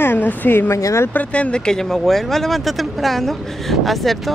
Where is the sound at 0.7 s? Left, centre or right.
Left.